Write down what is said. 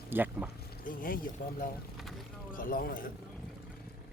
ยักษ์บ่ นี่ไงเหยื่อปลอมเรา ขอลองหน่อยครับ